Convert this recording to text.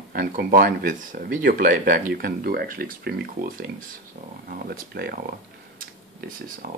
And combined with video playback, you can do actually extremely cool things. So now let's play this is our